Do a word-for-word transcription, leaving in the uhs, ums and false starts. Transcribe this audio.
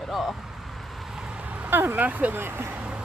At all. I'm not feeling it.